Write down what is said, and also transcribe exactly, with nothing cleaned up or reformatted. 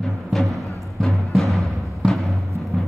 (no speech)